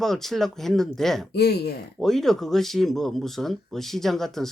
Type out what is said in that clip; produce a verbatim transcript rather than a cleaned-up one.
치려고 했는데 예, 예. 오히려 그것이 뭐 무슨 뭐 시장 같은.